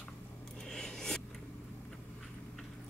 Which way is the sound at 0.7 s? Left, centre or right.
Centre.